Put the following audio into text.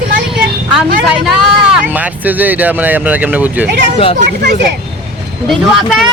আমি চাই না। মারছে যে এটা মানে আপনারা কেমনে বুঝছেন? ভিডিও আছে।